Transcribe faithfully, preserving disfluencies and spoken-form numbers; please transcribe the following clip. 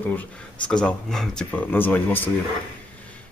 Уже сказал, ну, типа, название Lost.